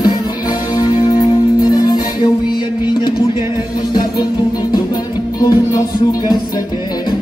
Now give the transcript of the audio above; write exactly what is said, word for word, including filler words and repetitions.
Eu e a minha mulher, nós estávamos muito bem com o nosso casamento.